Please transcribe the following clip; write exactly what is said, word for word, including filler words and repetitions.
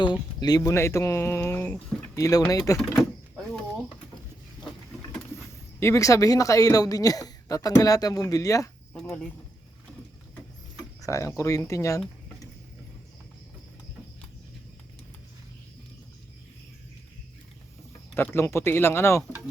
Libo na itong ilaw na ito. Ay, oo. Ibig sabihin nakailaw din niya. Tatanggal natin ang bumbilya. Tanggalin. Sayang kuryente niyan. Tatlong puti lang ano.